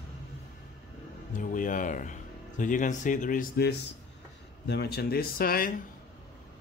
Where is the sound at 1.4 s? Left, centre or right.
Left.